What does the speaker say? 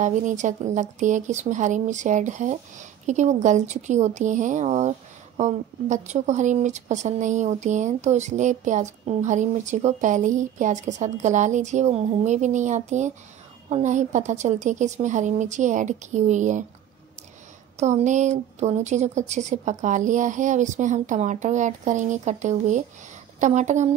भी नहीं लगती है कि इसमें हरी मिर्च ऐड है, क्योंकि वो गल चुकी होती हैं और बच्चों को हरी मिर्च पसंद नहीं होती हैं, तो इसलिए हरी मिर्ची को पहले ही प्याज के साथ गला लीजिए, वो मुंह में भी नहीं आती हैं और ना ही पता चलती है कि इसमें हरी मिर्ची ऐड की हुई है। तो हमने दोनों चीज़ों को अच्छे से पका लिया है। अब इसमें हम टमाटर ऐड करेंगे कटे हुए। टमाटर हमने।